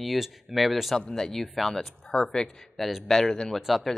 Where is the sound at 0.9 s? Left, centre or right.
Centre.